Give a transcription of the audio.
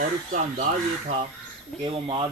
और उसका अंदाज ये था कि वो माँ।